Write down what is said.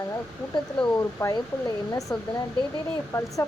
கூட்டத்தில் ஒரு பயப்புள்ள என்ன சொல்லுதுன்னா, டே டே டே பல்சா.